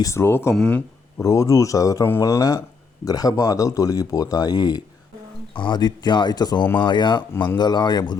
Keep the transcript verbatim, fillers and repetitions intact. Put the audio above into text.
ఈ శ్లోకం రోజూ చదవటం వలన గ్రహ బాధలు తొలగిపోతాయి. ఆదిత్యాయ చ సోమాయ మంగళాయ బుధ.